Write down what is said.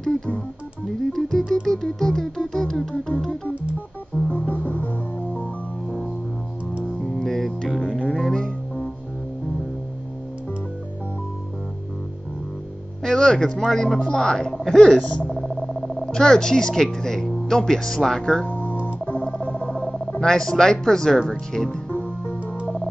Hey look, it's Marty McFly. It is. Try a cheesecake today. Don't be a slacker. Nice life preserver, kid.